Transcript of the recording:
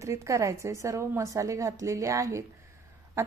करायचे. सर्व मसाले घातलेले आहेत.